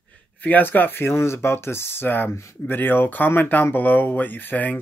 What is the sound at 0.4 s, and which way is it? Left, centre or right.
Speech, left.